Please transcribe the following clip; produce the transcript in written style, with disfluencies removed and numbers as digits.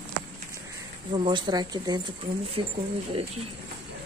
Vou mostrar aqui dentro como ficou, gente.